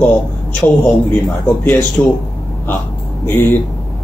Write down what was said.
個操控連埋個 PS2 啊，你。